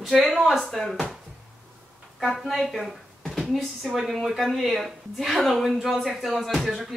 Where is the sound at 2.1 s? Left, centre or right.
Centre.